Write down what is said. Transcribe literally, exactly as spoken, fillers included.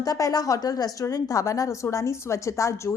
પહેલા hotel, restaurant, ધાબાના રસોડાની સ્વચ્છતા જોઈ.